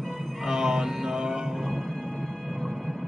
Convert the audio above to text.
Oh no.